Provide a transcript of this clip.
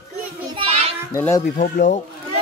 នៅលើពិភពលោក។